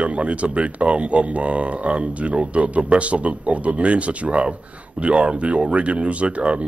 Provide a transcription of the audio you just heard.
And Anita Baker, and you know the best of the names that you have with the R&B or reggae music and